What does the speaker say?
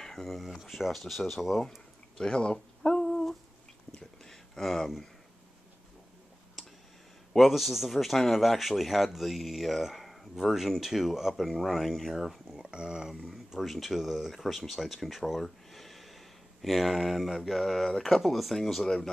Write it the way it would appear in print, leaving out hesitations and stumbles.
Shasta says hello. Say hello. Hello. Okay. Well, this is the first time I've actually had the version 2 up and running here. Version 2 of the Christmas lights controller. And I've got a couple of things that I've done.